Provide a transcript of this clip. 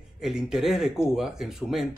El interés de Cuba en su mente.